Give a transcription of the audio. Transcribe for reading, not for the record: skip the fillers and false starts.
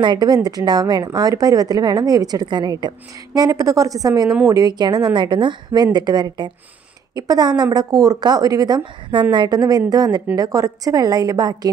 നന്നായിട്ട് വെന്തിട്ടുണ്ടാവാൻ വേണം. ആ ഒരു പരുവത്തിൽ വേണം വേവിച്ചെടുക്കാനായിട്ട്. ഞാനിപ്പോൾ ഇത് കുറച്ച് സമയം ഒന്ന് മൂടി വയ്ക്കുകയാണ്, നന്നായിട്ടൊന്ന് വെന്തിട്ട് വരട്ടെ. ഇപ്പോൾ ദാ നമ്മുടെ കൂർക്ക ഒരുവിധം നന്നായിട്ടൊന്ന് വെന്ത് വന്നിട്ടുണ്ട്. കുറച്ച് വെള്ളം അതിൽ ബാക്കി.